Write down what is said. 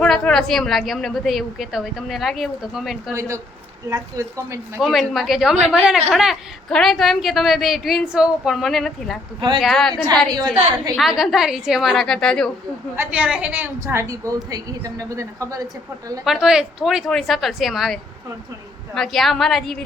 થોડા થોડા સેમ લાગે અમને બધા એવું કહેતા હોય. તમને લાગે એવું તો કમેન્ટ કરજો. હોય તો લાગતું હોય તો કોમેન્ટમાં. કોમેન્ટમાં કહેજો. અમને બધાને ઘણા ઘણા તો એમ કે તમે બે ટ્વિન્સ હો, પણ મને નથી લાગતું, કેમ કે આ હવે જો કે જાડી ગંધારી છે. આ વધારે થઈ ગઈ. ગંધારી છે મારા કરતા જો. અત્યારે હે ને હું જાડી બહુ થઈ ગઈ, તમને બધાને ખબર જ છે ફોટો લે. પણ તોય થોડી થોડી શકલ સેમ આવે. થોડી થોડી. બાકી આ મારા જેવી.